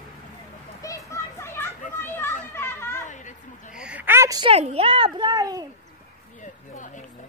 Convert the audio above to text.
Action! Ja brojim!